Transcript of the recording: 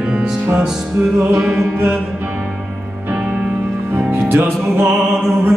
His hospital bed. He doesn't want to.